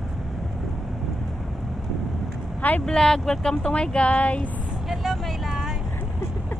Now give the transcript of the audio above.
Hi vlog! Welcome to my guys! Hello, my life.